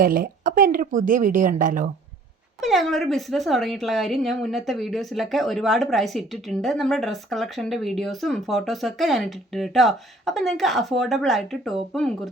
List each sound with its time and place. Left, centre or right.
0.0 s speech: right
2.6 s a woman's voice: centre